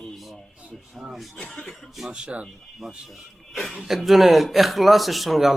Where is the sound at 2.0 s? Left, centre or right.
Centre.